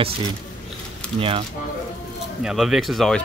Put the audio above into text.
I see. Yeah. Yeah, Lavix is always